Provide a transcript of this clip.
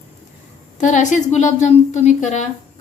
तर असेच गुलाबजाम तुम्ही करा.